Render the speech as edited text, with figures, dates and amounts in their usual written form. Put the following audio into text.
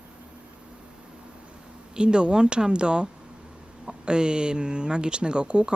I dołączam do magicznego kółka.